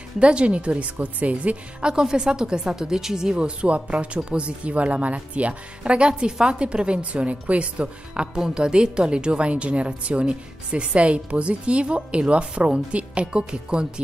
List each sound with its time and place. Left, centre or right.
0.2 s speech: right
1.9 s speech: centre